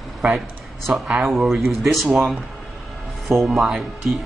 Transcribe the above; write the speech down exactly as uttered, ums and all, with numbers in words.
Right? So I will use this one for my D.